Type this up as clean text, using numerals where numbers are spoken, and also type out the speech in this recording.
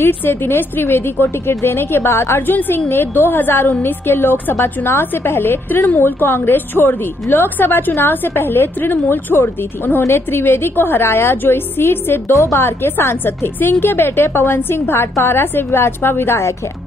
Seat से दिनेश त्रिवेदी को ticket देने के बाद अर्जुन सिंह ने 2019 के लोकसभा चुनाव से पहले तृणमूल कांग्रेस छोड़ दी। लोकसभा चुनाव से पहले तृणमूल छोड़ दी थी। उन्होंने त्रिवेदी को हराया, जो इस सीट से 2 बार के सांसद थे। सिंह के बेटे पवन सिंह भाटपारा से भाजपा विधायक है।